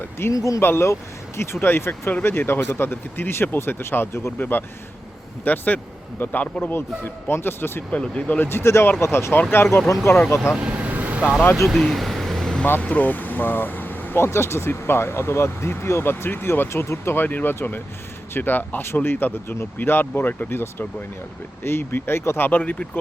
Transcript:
3 গুণ বাড়লেও কিছুটা ইফেক্ট ফেলবে, যেটা হয়তো তাদেরকে 30-এ পৌঁছাইতে সাহায্য করবে বা that's it. বা তারপরে বলতেছি, 50টা সিট পাইলো, যেই দলে জিতে যাওয়ার কথা, সরকার গঠন করার কথা, তারা যদি মাত্র 50টা সিট পায় অথবা দ্বিতীয় বা তৃতীয় বা চতুর্থ হয় নির্বাচনে, সেটা আসলেই তাদের জন্য বিরাট বড় একটা ডিজাস্টার বয়ে নিয়ে আসবে। এই কথা আবার রিপিট।